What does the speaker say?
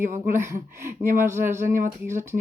I w ogóle nie ma, że nie ma takich rzeczy.